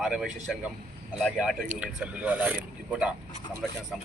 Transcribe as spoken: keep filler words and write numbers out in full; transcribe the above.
ఆర్యవైశ్య సంఘం, అలాగే auto union సభ్యులు, అలాగే గుత్తికోట సంరక్షణ.